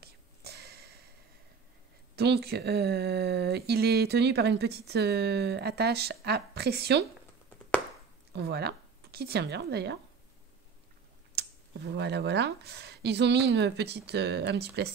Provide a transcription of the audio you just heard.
Donc, il est tenu par une petite attache à pression. Voilà, qui tient bien d'ailleurs. Voilà, voilà. Ils ont mis un petit plastique.